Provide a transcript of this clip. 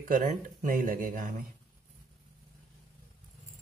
Current नहीं लगेगा हमें।